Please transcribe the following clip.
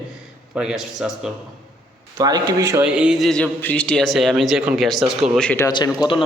পরে gas charge করবো। তো আরেকটি বিষয়, এই যে যে ফ্রিজটি আছে, আমি যে এখন গ্যাস চার্জ করবো সেটা হচ্ছে আমি কত।